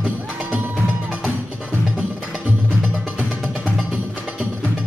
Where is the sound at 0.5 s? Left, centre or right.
Right.